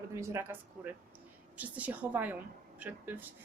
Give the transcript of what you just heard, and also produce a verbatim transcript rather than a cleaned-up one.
Mieć raka skóry. Wszyscy się chowają przed, w